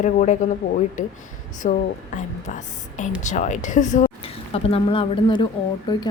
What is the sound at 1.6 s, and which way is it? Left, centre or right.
Speech, left.